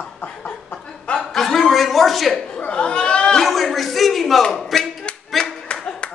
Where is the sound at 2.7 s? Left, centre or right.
Left.